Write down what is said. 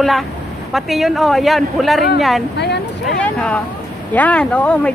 Pula. Pati yun, oh, ayan, pula rin yan. May ano siya. Oh. Yan, oo, may